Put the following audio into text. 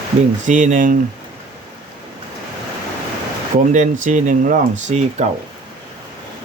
วิ่ง41กลมเด่น41ร่อง49